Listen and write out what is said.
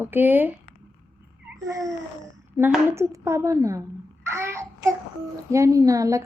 ওকে? না হলে তো পাবা না। জানি না আল্লাহ।